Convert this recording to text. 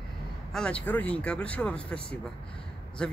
Аллочка, родненькая, большое вам спасибо за